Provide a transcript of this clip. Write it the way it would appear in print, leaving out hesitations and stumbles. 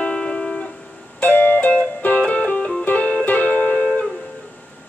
(no speech)